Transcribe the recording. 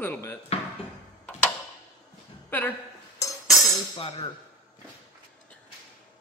A little bit. Better. Slightly flatter.